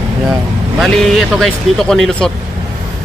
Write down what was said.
Yan. Bali, ito guys, dito ko nilusot.